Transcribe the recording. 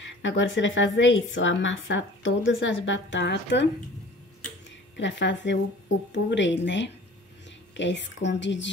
Agora você vai fazer isso, ó, amassar todas as batatas pra fazer o purê, né? Que é escondidinho.